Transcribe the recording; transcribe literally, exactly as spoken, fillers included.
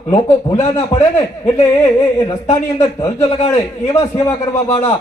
લોકો ભૂલા ના પડે ને એટલે એ એ- એ રસ્તાની અંદર ધજ લગાડે એવા સેવા કરવા વાળા.